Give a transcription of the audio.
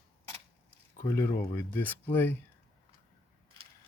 Кольоровий дисплей.